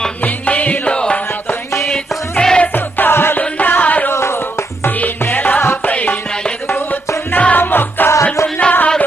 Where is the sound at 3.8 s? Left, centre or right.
Left.